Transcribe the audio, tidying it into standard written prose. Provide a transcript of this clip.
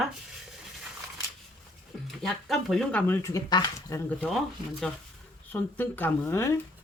약간 볼륨감을 주겠다라는 거죠. 먼저 손등감을.